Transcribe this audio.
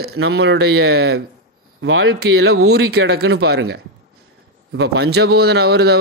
நம்மளுடைய வாழ்க்கையில் ஊறி கிடக்குன்னு பாருங்கள். இப்போ பஞ்சபூத நவருத.